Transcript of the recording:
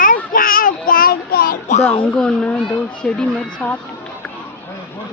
இதோ அங்கே ஒன்று, இதோ செடி மாதிரி சாப்பிட்டுட்டு இருக்கு.